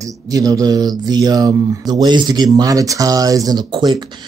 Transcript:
You know, the ways to get monetized in a quick